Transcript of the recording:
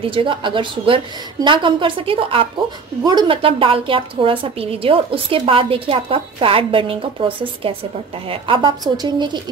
दीजिएगा। अगर शुगर ना कम कर सके तो आपको गुड़ मतलब डाल के आप थोड़ा सा पी लीजिए और उसके बाद देखिए आपका फैट बर्निंग का प्रोसेस कैसे बढ़ता है। अब आप सोचेंगे कि